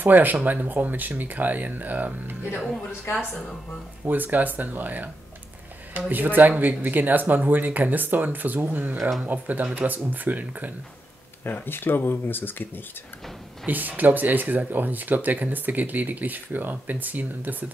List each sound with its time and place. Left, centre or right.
0.0 s speech: right
3.1 s speech: left
4.0 s speech: right
11.5 s speech: left
13.7 s speech: right